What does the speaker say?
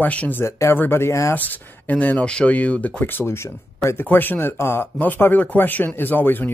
Questions that everybody asks, and then I'll show you the quick solution. All right, the question that most popular question is always when you